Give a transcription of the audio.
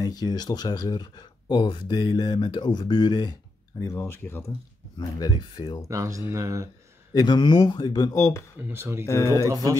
Je stofzuiger of delen met de overburen. Die hebben we wel eens een keer gehad, hè? Nee, weet ik veel. Nou, is een, Ik ben moe, ik ben op. Zo die de rot Ik vind